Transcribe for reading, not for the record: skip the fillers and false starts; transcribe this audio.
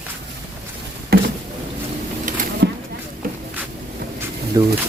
ดู